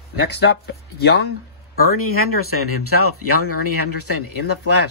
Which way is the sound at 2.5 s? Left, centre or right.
Left.